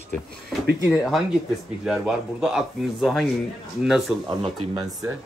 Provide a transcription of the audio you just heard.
İşte. Peki hangi tesbihler var burada? Aklınıza hangi, nasıl anlatayım ben size?